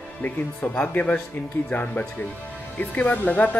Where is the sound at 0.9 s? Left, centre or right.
Left.